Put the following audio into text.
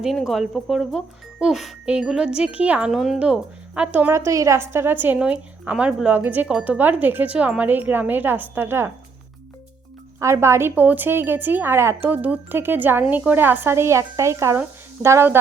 দিন গল্প করব। উফ, এইগুলোর যে কি আনন্দ! আর তোমরা তো এই রাস্তাটা চেনোই, আমার ব্লগে যে কতবার দেখেছো আমার এই গ্রামের রাস্তাটা। আর বাড়ি পৌঁছেই গেছি। আর এত দূর থেকে জার্নি করে আসার এই একটাই কারণ, দাঁড়াও।